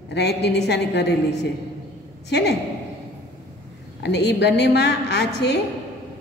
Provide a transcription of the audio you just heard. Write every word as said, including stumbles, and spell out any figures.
રાઈટની નિશાની કરેલી છે, છે ને? અને એ બંનેમાં આ છે.